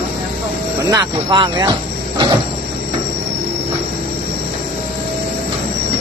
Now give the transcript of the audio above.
มันหนักอยู่ข้างเนี้ย